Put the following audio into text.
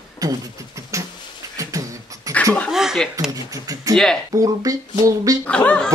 Quoi? Ok. Yeah. Boulbi, boulbi. Quoi?